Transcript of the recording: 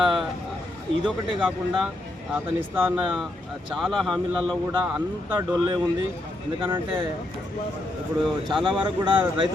ఇదొకటే కాకుండా అతను ఇస్తా అన్న చాలా హామీలలో కూడా అంతా డొల్లే ఉంది. ఎందుకనంటే ఇప్పుడు చాలా వరకు కూడా రైతు.